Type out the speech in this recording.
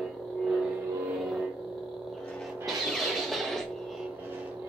(no speech)